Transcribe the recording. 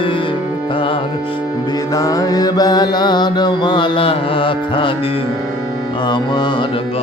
তার বিদায় বেলার মালা খানি আমার।